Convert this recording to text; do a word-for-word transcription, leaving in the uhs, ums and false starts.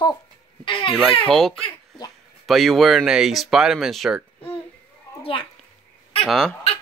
Hulk. You like Hulk? Yeah. But you're wearing a Spider-Man shirt. Mm, yeah. Huh?